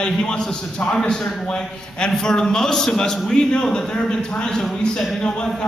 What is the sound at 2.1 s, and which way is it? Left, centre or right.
Speech, centre.